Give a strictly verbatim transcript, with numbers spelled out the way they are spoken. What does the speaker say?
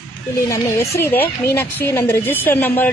ಇಲ್ಲಿ ನನ್ನ ಹೆಸರಿದೆ ಮೀನಾಕ್ಷಿ, ನಂದು ರಿಜಿಸ್ಟರ್ ನಂಬರ್.